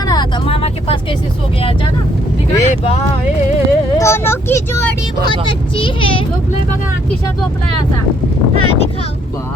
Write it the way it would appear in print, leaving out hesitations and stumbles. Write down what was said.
ना आता मामा के पास कैसे सो गया, जाना. ए बा ए, ए, ए, ए. दोनों की जोड़ी बहुत अच्छी है. झोपलाय बघा, किशा झोपलाय असा. हाँ, दिखाओ.